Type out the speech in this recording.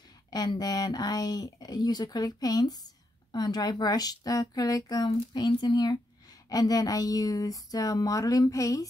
And then I use acrylic paints, dry brush the acrylic paints in here. And then I used modeling paste.